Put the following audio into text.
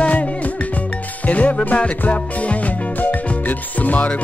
Band, and everybody clap your hands. It's the Mardi